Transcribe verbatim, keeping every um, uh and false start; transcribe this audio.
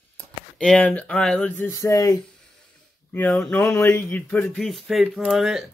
And all right, let's just say, you know, normally you'd put a piece of paper on it.